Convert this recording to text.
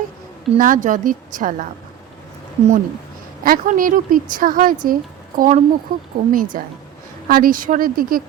না যদিচ্ছা লাভ। মণি, এখন এরূপ ইচ্ছা হয় যে কর্ম খুব কমে যায় আর ঈশ্বরের দিকে।